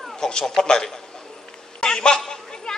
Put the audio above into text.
Hong sawm phot lai rih. Ti ma.